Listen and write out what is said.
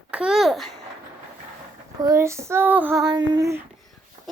벌써 한.